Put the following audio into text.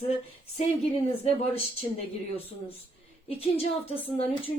Sevgilinizle barış içinde giriyorsunuz. İkinci haftasından üçüncü